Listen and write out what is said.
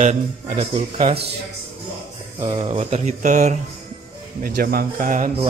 Dan ada kulkas, water heater, meja makan, ruang.